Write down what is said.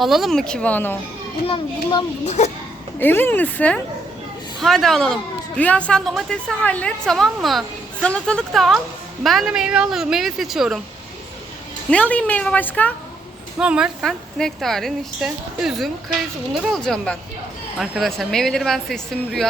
Alalım mı Kivano? Bundan, bundan, bundan. Emin misin? Hadi alalım. Rüya sen domatesi hallet, tamam mı? Salatalık da al. Ben de meyve alıyorum. Meyve seçiyorum. Ne alayım meyve başka? Normal ben nektarin işte üzüm, kayısı bunları alacağım ben. Arkadaşlar meyveleri ben seçtim. Rüya.